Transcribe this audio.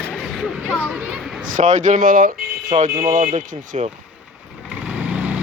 Saydırmalarda kimse yok.